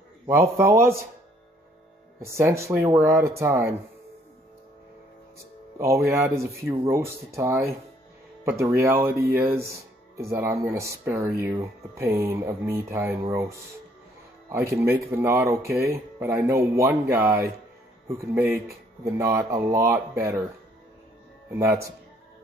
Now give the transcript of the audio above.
Well, fellas, essentially we're out of time. All we had is a few roasts to tie, but the reality is that I'm going to spare you the pain of me tying roasts. I can make the knot okay, but I know one guy who can make the knot a lot better, and that's